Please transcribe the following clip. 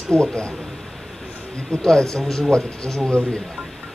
Что-то и пытается выживать в это тяжелое время.